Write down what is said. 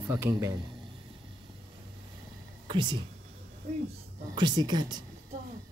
Fucking bell. Chrissy. Chrissy cat.